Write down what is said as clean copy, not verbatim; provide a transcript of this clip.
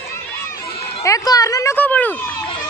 ए corner नको पडू.